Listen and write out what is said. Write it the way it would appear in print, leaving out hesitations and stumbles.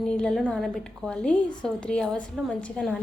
నీళ్ళలో నానబెట్టుకోవాలి. సో 3 అవర్స్లో మంచిగా.